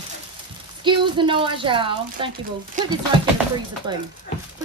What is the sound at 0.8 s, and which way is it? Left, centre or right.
Speech, centre.